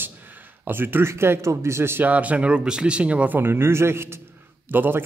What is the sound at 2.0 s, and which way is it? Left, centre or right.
Speech, right.